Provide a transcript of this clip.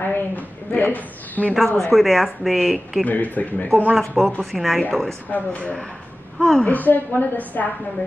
Mientras busco ideas de cómo las puedo cocinar y todo eso. Probably. Ah. It's like one of the staff members.